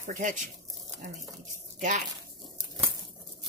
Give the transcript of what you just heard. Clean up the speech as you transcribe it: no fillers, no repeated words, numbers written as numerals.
Protection. I mean, you just got it.